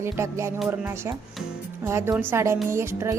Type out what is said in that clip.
टाकली आणि वरून अशा ह्या दोन साड्या मी एक्स्ट्रा.